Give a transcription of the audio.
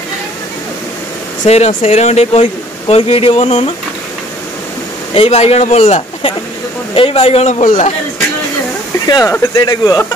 ସେଇରକମ ଟିକେ କହିକି ଟିକେ ବନଉନ। ଏଇ ବାଇଗଣ ପଡ଼ିଲା, ଏଇ ବାଇଗଣ ପଡ଼ିଲା, ସେଇଟା କୁହ।